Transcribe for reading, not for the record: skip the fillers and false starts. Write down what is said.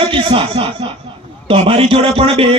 કિસ્સા. તો અમારી જોડે પણ બે.